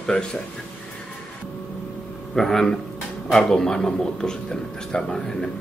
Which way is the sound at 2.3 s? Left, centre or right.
Centre.